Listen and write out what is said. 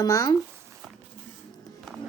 Tamam.